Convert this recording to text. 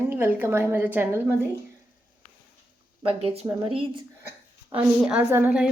Welcome आहे माझ्या चॅनलमध्ये भाग्यच मेमरीज. आणि आज जाणार आहे.